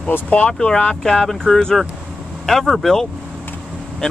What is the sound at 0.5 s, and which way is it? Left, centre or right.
Speech, centre.